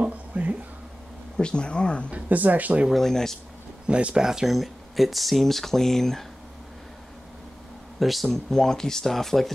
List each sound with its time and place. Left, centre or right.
0.0 s a sound: right
1.4 s speech: centre
2.0 s speech: right
2.9 s speech: centre
3.8 s speech: centre
8.0 s speech: centre